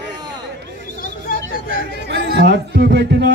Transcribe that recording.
అట్టు పెట్టిన.